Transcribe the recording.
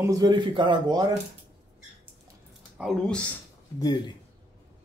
Vamos verificar agora a luz dele.